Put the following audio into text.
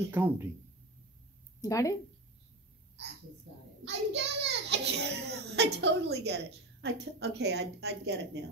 Counting. Got it? I get it. I totally get it. Okay, I get it now.